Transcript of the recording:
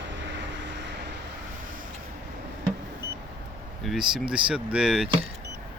89.